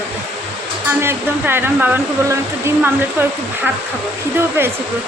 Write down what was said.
আমি একদম টায়ার্ড। আমি বাবানকে বললাম একটু ডিম আমলেট করে একটু ভাত খাবো, খিদেও পেয়েছে।